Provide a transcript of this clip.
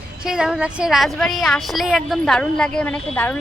সেই দারুণ লাগছে। রাজবাড়ি আসলেই একদম দারুণ লাগে, মানে একটা দারুণ।